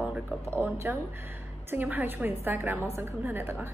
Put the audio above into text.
ឬក៏ប្អូនអញ្ចឹងខ្ញុំហៅឈ្មោះ Instagram មកសង្ឃឹមថាអ្នកទាំងអស់។